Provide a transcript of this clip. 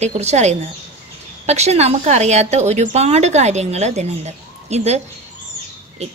കുറിച്ച് അറിയുന്നത്. പക്ഷെ നമുക്കറിയാത്ത ഒരുപാട് കാര്യങ്ങൾ ഇതിനുണ്ട്. ഇത്.